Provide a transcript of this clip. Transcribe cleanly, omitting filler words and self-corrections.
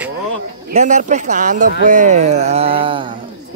De andar pescando, pues. Ah.